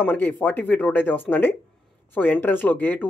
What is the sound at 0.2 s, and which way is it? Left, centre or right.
Speech, left.